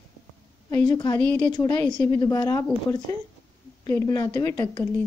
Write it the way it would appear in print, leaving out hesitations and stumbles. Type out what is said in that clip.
और ये जो खाली एरिया छोड़ा है इसे भी दोबारा आप ऊपर से प्लेट बनाते हुए टक कर लीजिए।